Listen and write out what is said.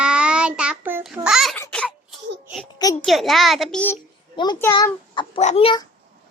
Tak apa pun. Ah, kaki. Terkejut lah. Tapi dia macam apa Aminah?